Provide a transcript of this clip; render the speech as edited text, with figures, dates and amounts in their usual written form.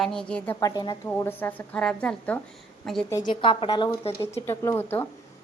आणि जे धपाट्यानं थोडंसं असं खराब झालं होतं, म्हणजे ते जे कापडाला होतं ते चिटकलं होतं.